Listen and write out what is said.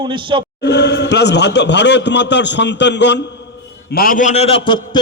1900 plus Bharat মাতার সন্তানগণ, মা বোনেরা প্রত্যেক।